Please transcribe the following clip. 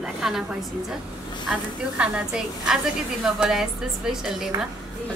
खाना खुवाइसिन्छ। आज त्यो खाना चाहिँ आजकै दिनमा बनाए जस्तो स्पेसल डेमा।